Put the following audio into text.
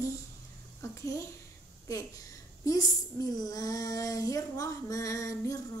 Oke. Bismillahirrahmanirrahim.